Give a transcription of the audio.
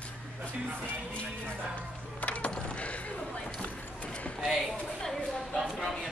Two CDs. Hey, don't throw me.